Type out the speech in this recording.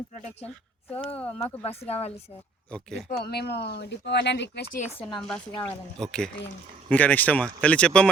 Protection. So మాకు bus కావాలి sir. Okay. మేము డిపో వాళ్ళని రిక్వెస్ట్ చేస్తున్నాం బస్సు కావాలని. ఓకే, ఇంకా నెక్స్ట్ అమ్మా తల్లి చెప్పమ్మా.